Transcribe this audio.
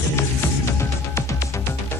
(no speech)